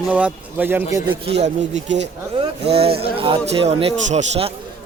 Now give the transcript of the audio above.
ধন্যবাদ ভাইজানকে। দেখি আমি এদিকে আছে অনেক শসা।